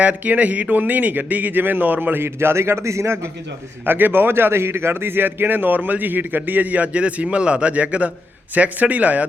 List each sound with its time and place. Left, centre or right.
0.0 s a man's voice: centre; by 3.2 s right
3.8 s a man's voice: right